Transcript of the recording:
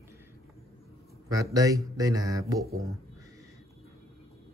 Và đây là bộ.